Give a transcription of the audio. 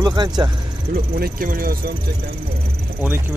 Puli qancha? Puli 12 million so'm chekam bor. 12.